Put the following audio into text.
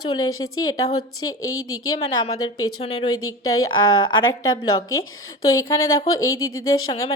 চলে এসেছি, এটা হচ্ছে এই দিকে, মানে আমাদের পেছনের ওই দিকটায় আর একটা ব্লকে। তো এখানে দেখো এই দিদিদের সঙ্গে।